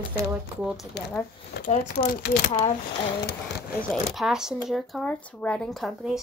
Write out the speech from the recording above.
They look cool together. The next one we have is a passenger car. It's Red and Company.